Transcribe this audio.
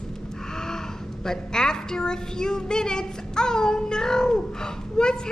But after a few minutes, oh no, what's